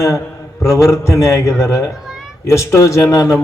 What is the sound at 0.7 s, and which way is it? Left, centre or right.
Speech, left.